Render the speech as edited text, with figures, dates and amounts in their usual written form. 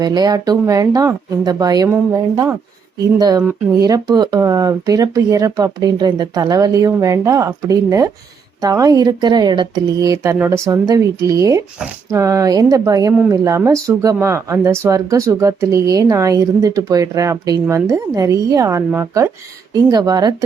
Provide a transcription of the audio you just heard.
விளையாட்டும் வேண்டாம், இந்த பயமும் வேண்டாம், இந்த இறப்பு பிறப்பு இறப்பு அப்படின்ற இந்த தலைவலியும் வேண்டாம் அப்படின்னு தான் இருக்கிற இடத்துலயே தன்னோட சொந்த வீட்டிலேயே எந்த பயமும் இல்லாம சுகமா அந்த ஸ்வர்க்க சுகத்திலேயே நான் இருந்துட்டு போயிடுறேன் அப்படின்னு வந்து நிறைய ஆன்மாக்கள் இங்க வரத்துக்கு.